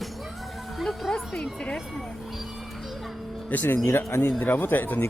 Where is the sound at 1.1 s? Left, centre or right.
Left.